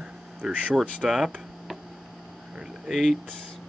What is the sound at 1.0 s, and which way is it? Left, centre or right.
Speech, centre.